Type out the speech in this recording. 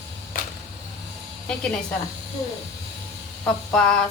हे की नाही सरा? पप्पा.